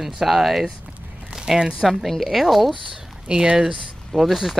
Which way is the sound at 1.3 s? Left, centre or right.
Centre.